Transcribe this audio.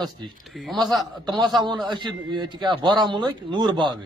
نِش۔ تِمو ہسا ووٚن، أسۍ چھِ ییٚتہِ کیٛاہ بارہمولہٕکۍ نوٗر باغٕکۍ۔